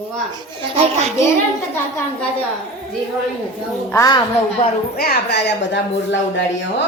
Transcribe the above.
હા, હમણાં ઉભા રહું. એ આપણા આર્યા બધા મોરલા ઉડાડીએ હો.